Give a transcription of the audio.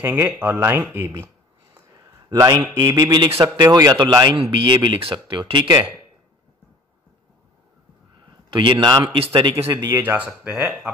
लिखेंगे और line AB, line AB भी लिख सकते हो या तो लाइन BA भी लिख सकते हो, ठीक है। तो ये नाम इस तरीके से दिए जा सकते हैं।